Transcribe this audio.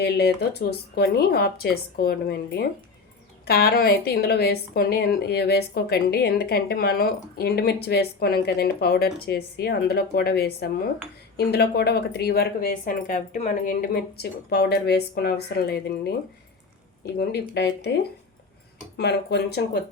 లేదో చూసుకొని ఆఫ్ చేసుకోవడం అండి. కారం అయితే ఇందులో వేసుకోకండి, ఎందుకంటే మనం ఎండుమిర్చి వేసుకున్నాం కదండి పౌడర్ చేసి, అందులో కూడా వేసాము. ఇందులో కూడా ఒక 3 వరకు వేసాను కాబట్టి మనం ఎండుమిర్చి పౌడర్ వేసుకునే అవసరం లేదండి. ఇదిగోండి, ఇప్పుడైతే మనం కొంచెం.